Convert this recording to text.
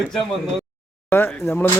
നമ്മളിന്ന്.